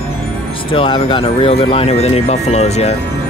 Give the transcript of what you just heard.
Still haven't gotten a real good line here with any buffaloes yet.